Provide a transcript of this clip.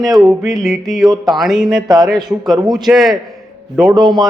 ઊભી લીટીઓ તાણીને તારે શું કરવું છે? ડોડોમાં.